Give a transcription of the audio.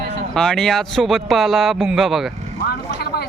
आणि आज सोबत पाहिला भुंगा बघा.